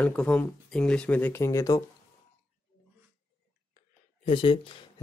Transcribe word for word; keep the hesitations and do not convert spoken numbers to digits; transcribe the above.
को हम इंग्लिश में देखेंगे तो ऐसे।